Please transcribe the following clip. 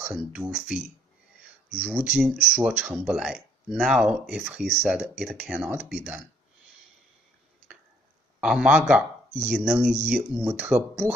很都费。如今说成不来，Now if he said it cannot be done。阿玛嘎伊能伊木特布。